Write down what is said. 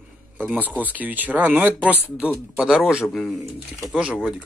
Под московские вечера. Но это просто подороже, блин, типа тоже вроде.